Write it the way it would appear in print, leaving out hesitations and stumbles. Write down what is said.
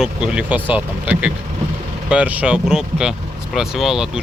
Обробку гліфосатом, так як перша обробка спрацювала дуже.